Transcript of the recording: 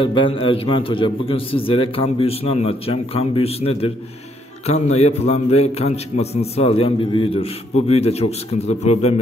Ben Ercüment Hoca. Bugün sizlere kan büyüsünü anlatacağım. Kan büyüsü nedir? Kanla yapılan ve kan çıkmasını sağlayan bir büyüdür. Bu büyü de çok sıkıntılı problem.